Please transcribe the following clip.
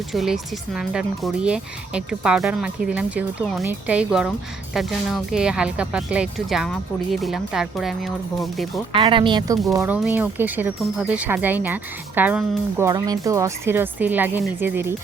চলে এসেছি স্নান টান করিয়ে একটু পাউডার মাখিয়ে দিলাম, যেহেতু অনেকটাই গরম তার জন্য ওকে হালকা পাতলা একটু জামা পরিয়ে দিলাম। তারপরে আমি ওর ভোগ দেব। আর আমি এত গরমে ওকে সেরকমভাবে সাজাই না, কারণ গরমে তো অস্থির অস্থির লাগে নিজেদেরই।